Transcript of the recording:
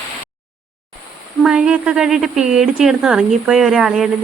മഴയൊക്കെ കണ്ടിട്ട് പേടിച്ച് കിടന്ന് ഉറങ്ങിപ്പോയ ഒരാളെയാണ്.